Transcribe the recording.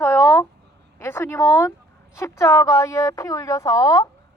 예수님은 십자가에 피 흘려서.